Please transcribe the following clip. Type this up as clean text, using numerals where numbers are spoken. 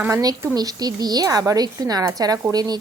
সামান্য একটু মিষ্টি দিয়ে আবারও একটু নাড়াচাড়া করে নিচ্ছি।